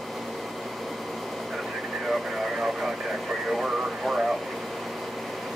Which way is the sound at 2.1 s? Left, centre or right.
Centre.